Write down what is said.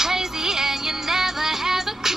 Crazy and you never have a clue.